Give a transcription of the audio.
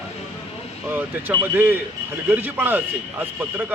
त्याच्यामध्ये हलगर्जीपणा असेल, आज पत्रकार.